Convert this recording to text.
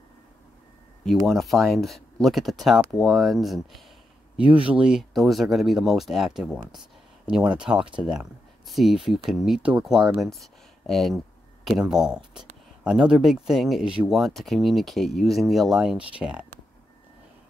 You want to look at the top ones, and usually those are going to be the most active ones. And you want to talk to them, see if you can meet the requirements and get involved. Another big thing is you want to communicate using the Alliance chat.